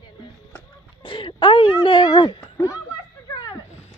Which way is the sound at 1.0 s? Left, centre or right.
Left.